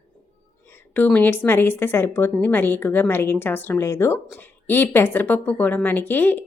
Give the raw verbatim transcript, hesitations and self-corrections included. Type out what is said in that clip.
Two minutes మరిగిస్తే సరిపోతుంది, మరి ఎక్కువగా మరిగించవసరం లేదు. ఈ పెసరపప్పు కూడా మనకి.